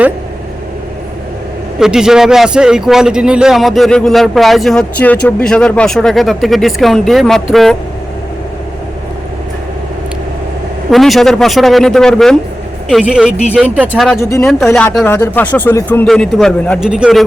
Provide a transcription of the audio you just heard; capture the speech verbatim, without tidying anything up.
এটি যেভাবে আছে এই কোয়ালিটি নিলে আমাদের রেগুলার প্রাইস হচ্ছে চব্বিশ হাজার পাঁচশো টাকা, তার থেকে ডিসকাউন্ট দিয়ে মাত্র উনিশ হাজার পাঁচশো টাকায় নিতে পারবেন। এই যে এই ডিজাইনটা ছাড়া যদি নেন তাহলে আঠারো হাজার পাঁচশো সলিড ফোম দিয়ে নিতে পারবেন। আর যদি কেউ।